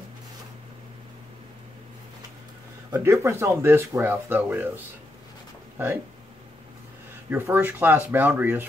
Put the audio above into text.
A difference on this graph, though, is, okay, your first class boundary is